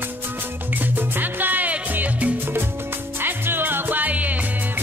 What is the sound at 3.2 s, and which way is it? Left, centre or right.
Music, right.